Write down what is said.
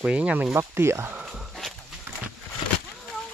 Quế nhà mình bóc tỉa.